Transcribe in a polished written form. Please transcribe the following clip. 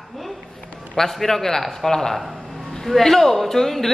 Kelas piro kowe lah sekolah lah? Dua. Iki lho, aja.